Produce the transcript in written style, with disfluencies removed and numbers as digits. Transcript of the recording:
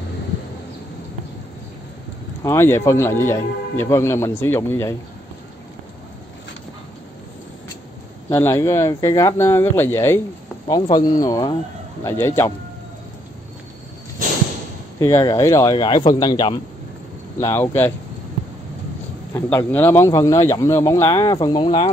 Đó, về phân là như vậy, về phân là mình sử dụng như vậy. Nên là cái gát nó rất là dễ bón phân nữa, là dễ trồng. Khi ra rễ rồi rải phân tăng chậm là ok. Hàng tuần nó bón phân, nó dặm nó bón lá, phân bón lá.